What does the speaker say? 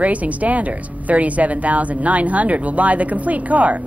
Racing standards. $37,900 will buy the complete car.